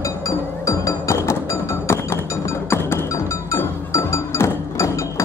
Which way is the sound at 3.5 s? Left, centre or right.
Left.